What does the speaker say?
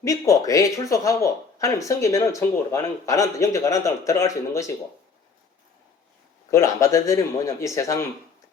믿고 교회에 출석하고 하나님 섬기면은 천국으로 가는 가나안, 영적 가나안 땅으로 들어갈 수 있는 것이고, 그걸 안 받아들이면 뭐냐면 이 세상.